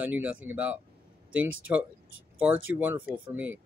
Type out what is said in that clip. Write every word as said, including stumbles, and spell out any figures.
I knew nothing about. Things to- far too wonderful for me.